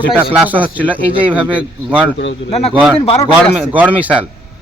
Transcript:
সেটা ক্লাসও হচ্ছিল। এই যে এইভাবে গড় মিশাল।